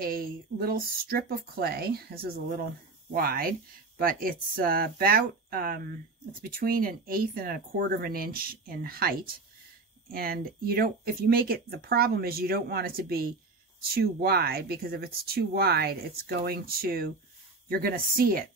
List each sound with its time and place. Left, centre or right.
0.0 s speech: right